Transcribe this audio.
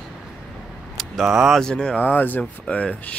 Da Ásia, né? Ásia,